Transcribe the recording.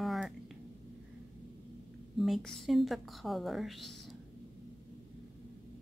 Start mixing the colors.